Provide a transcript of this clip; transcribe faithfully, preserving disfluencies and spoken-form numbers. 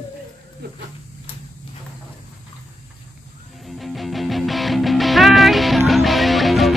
Hi!